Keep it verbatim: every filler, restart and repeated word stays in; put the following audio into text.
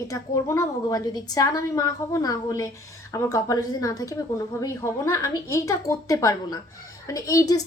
এটা করবো না, ভগবান যদি চান আমি মা হব, না হলে আমার কপালে যদি না থাকে আমি কোনোভাবেই হব না, আমি এইটা করতে পারবো না। মানে এই যে।